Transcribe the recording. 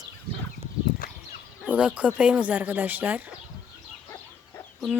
Bu da köpeğimiz arkadaşlar.